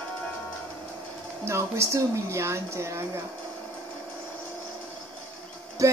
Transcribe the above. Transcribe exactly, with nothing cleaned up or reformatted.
No, questo è umiliante, raga.